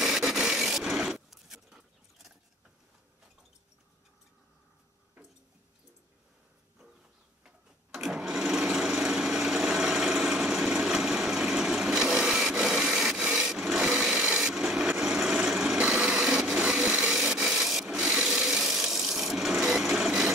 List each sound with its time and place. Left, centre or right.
0.0 s a sound: centre
7.4 s sewing machine: centre
13.2 s wood: centre
15.0 s vehicle: centre
16.5 s blender: right
17.3 s wood: centre
17.8 s wood: centre